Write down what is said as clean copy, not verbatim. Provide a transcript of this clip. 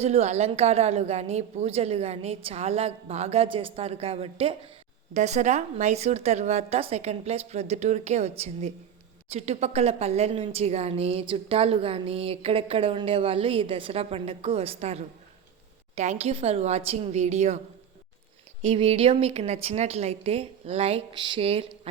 రోజులు అలంకారాలు కానీ పూజలు కానీ చాలా బాగా చేస్తారు కాబట్టి దసరా మైసూర్ తర్వాత సెకండ్ ప్లేస్ ప్రొద్దుటూరుకే వచ్చింది. చుట్టుపక్కల పల్లెల నుంచి కానీ చుట్టాలు కానీ ఎక్కడెక్కడ ఉండే వాళ్ళు ఈ దసరా పండగకు వస్తారు. Thank you for watching video. ఈ వీడియో మీకు నచ్చినట్లయితే లైక్, షేర్.